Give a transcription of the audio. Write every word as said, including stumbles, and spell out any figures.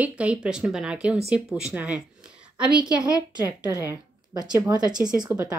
कई प्रश्न बना के उनसे पूछना है। अब ये क्या है? ट्रैक्टर है। बच्चे बहुत अच्छे से इसको बता।